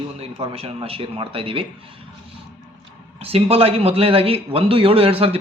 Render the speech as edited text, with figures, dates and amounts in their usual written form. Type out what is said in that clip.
ಈ ಒಂದು ಇನ್ಫಾರ್ಮೇಷನನ್ನು ಶೇರ್ ಮಾಡ್ತಾ ಇದ್ದೀವಿ. ಸಿಂಪಲ್ ಆಗಿ ಮೊದಲನೇದಾಗಿ 1/7/2000.